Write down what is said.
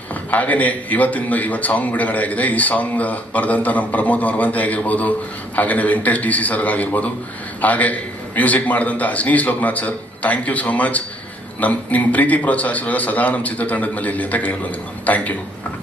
ಹಾಗೆಯೇ ಇವತ್ತು ಸಾಂಗ್ ಬಿಡುಗಡೆ ಆಗಿದೆ. ಈ ಸಾಂಗ್ ಬರೆದಂಥ ನಮ್ಮ ಪ್ರಮೋದ್ ಮರವಂತೆ ಆಗಿರ್ಬೋದು, ಹಾಗೆಯೇ ವೆಂಕಟೇಶ್ DC sir ಆಗಿರ್ಬೋದು, ಹಾಗೆ ಮ್ಯೂಸಿಕ್ ಮಾಡಿದಂಥ Ajaneesh Lokanath sir, thank you so much. ನಿಮ್ಮ ಪ್ರೀತಿ, ಪ್ರೋತ್ಸಾಹ, ಆಶೀರ್ವಾದ ಸದಾ ನಮ್ಮ ಚಿತ್ರತಂಡದ ಮೇಲೆ ಇರಲಿ ಅಂತ ಕೇಳ್ಕೊಂತೀನಿ. Thank you.